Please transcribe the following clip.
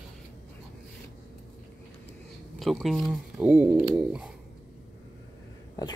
Token. Ooh. That's